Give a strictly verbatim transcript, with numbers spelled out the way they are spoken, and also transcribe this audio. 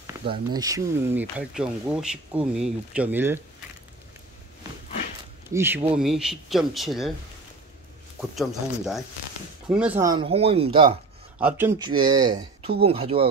그 다음에 십육 미 팔 점 구, 십구 미 육 점 일, 이십오 미 십 점 칠, 구 점 삼입니다. 국내산 홍어입니다. 앞전주에 두 번 가져와.